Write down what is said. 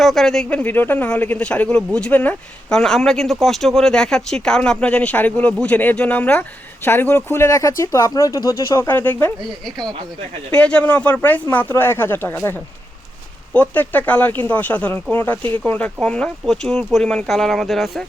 সহকারে দেখবেন ভিডিওটা, না হলে কিন্তু শাড়িগুলো বুঝবেন না। কারণ আমরা কিন্তু কষ্ট করে দেখাচ্ছি, কারণ আপনারা জানি শাড়িগুলো বুঝেন, এর জন্য আমরা শাড়িগুলো খুলে দেখাচ্ছি। তো আপনারা একটু ধৈর্য সহকারে দেখবেন। এই কালারটা দেখেন। পেয়ে যাবেন অফার প্রাইস মাত্র 1000 টাকা। দেখেন প্রত্যেকটা কালার কিন্তু অসাধারণ, কোনোটা থেকে কোনোটা কম না, প্রচুর পরিমাণ কালার আমাদের আছে।